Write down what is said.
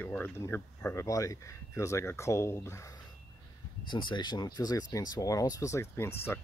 Or the near part of my body feels like a cold sensation. It feels like it's being swollen. Almost feels like it's being sucked.